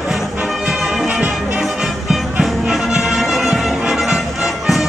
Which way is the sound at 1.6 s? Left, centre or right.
Centre.